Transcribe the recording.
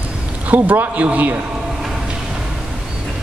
Who brought you here?